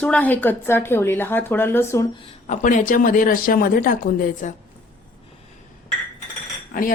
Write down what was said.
लसूण आहे कच्चा ठेवलेला, हा थोडा लसूण आपण याच्यामध्ये रश्श्यामध्ये टाकून द्यायचा. आणि